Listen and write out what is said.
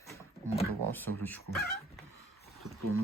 Монтувався в лючку. Тобто.